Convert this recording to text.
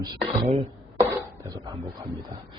30번을 계속 반복합니다.